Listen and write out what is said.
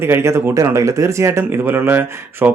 കഴിക്കാത്ത കൂട്ടുകാരുണ്ടെങ്കിൽ തീർച്ചയായിട്ടും ഇതുപോലുള്ള ഷോപ്പ്.